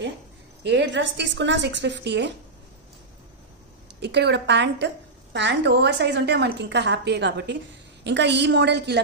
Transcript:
ఏ dress తీసుకున్నా 650. ఇక్కడ కూడా pant over size ఉంటే మనకి ఇంకా హ్యాపీయే కాబట్టి. ఇంకా ఈ మోడల్కి ఇలా.